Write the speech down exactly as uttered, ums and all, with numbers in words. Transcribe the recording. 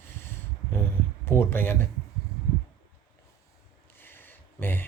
เออพูดไปงั้นนะ แม่